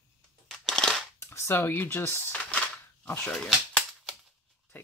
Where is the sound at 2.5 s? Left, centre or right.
Centre.